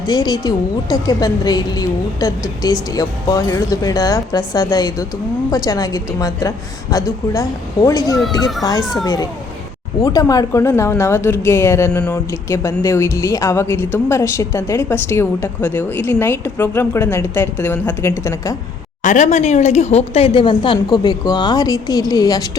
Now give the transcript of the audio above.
ಅದೇ ರೀತಿ ಊಟಕ್ಕೆ ಬಂದರೆ ಇಲ್ಲಿ ಊಟದ್ದು ಟೇಸ್ಟ್ ಯಪ್ಪ ಹೇಳೋದು ಬೇಡ. ಪ್ರಸಾದ ಇದು ತುಂಬ ಚೆನ್ನಾಗಿತ್ತು ಮಾತ್ರ. ಅದು ಕೂಡ ಹೋಳಿಗೆಯೊಟ್ಟಿಗೆ ಪಾಯಸ ಬೇರೆ. ಊಟ ಮಾಡಿಕೊಂಡು ನಾವು ನವದುರ್ಗೆಯರನ್ನು ನೋಡಲಿಕ್ಕೆ ಬಂದೆವು ಇಲ್ಲಿ. ಆವಾಗ ಇಲ್ಲಿ ತುಂಬ ರಶ್ ಇತ್ತು ಅಂತೇಳಿ ಫಸ್ಟಿಗೆ ಊಟಕ್ಕೆ ಹೋದೆವು. ಇಲ್ಲಿ ನೈಟ್ ಪ್ರೋಗ್ರಾಮ್ ಕೂಡ ನಡೀತಾ ಇರ್ತದೆ ಒಂದು 10 ಗಂಟೆ ತನಕ. ಅರಮನೆಯೊಳಗೆ ಹೋಗ್ತಾ ಇದ್ದೇವಂತ ಅನ್ಕೋಬೇಕು, ಆ ರೀತಿ ಇಲ್ಲಿ ಅಷ್ಟು.